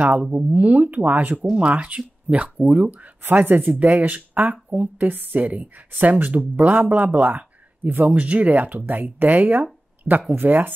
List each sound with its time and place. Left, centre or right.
0.3 s a woman's voice: right
1.5 s a woman's voice: centre; by 10.7 s right